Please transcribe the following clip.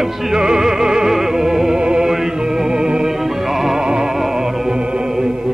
Pensiero ingombrano.